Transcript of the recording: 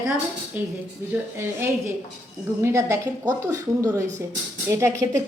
হবে। এই যে ভিডিও, এই যে ঘুগনিটা দেখেন কত সুন্দর হয়েছে, এটা খেতে।